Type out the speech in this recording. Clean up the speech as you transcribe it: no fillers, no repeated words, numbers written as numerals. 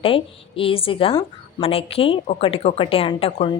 అంటే ఈజీగా మనకి ఒకటికొకటి అంటకుండా.